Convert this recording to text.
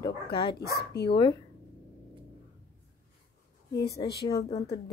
Of God is pure. He is a shield unto